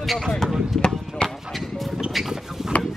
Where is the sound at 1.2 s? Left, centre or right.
Left.